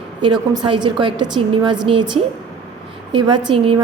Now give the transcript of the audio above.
এরকম সাইজের কয়েকটা চিংড়ি মাছ নিয়েছি। এবার চিংড়ি।